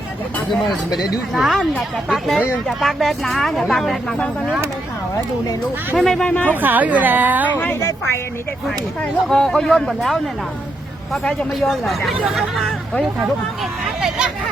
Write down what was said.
คือมาไปได้ดู นะอย่าตากแดดอย่าตากแดดนะอย่าตากแดดมา ตอนนี้ทำไมขาวแล้วดูในรูป ไม่ไม่ไม่ไม่ เขาขาวอยู่แล้ว ไม่ได้ไฟอันนี้ได้ไฟ คอเขาย่นหมดแล้วเนี่ยนะป้าแพ้ยังไม่ย่นเลยเฮ้ยถ่ายรูป